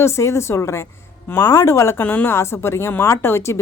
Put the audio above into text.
செய்து சொல்கிறேன், மாடு வளர்க்கணுன்னு ஆசைப்பட்றீங்க, மாட்டை வச்சு.